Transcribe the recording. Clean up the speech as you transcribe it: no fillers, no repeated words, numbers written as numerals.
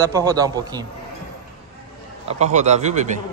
Dá pra rodar um pouquinho. Dá pra rodar, viu, bebê?